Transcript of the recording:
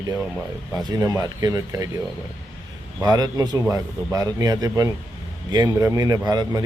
દેવામાં આવ્યો, ફાંસીના માટકે લટકાવી દેવામાં આવ્યો. ભારતનો શું ભાગ હતો? ભારતની હાથે પણ ગેમ રમીને ભારતમાંથી.